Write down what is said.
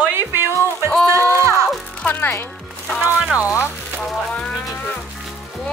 ยฟิวเป็นเสื้อ คนไหน ฉันนอนเหรอ มีกี่ชุด?